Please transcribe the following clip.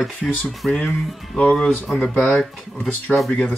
Like few Supreme logos on the back of the strap. We got the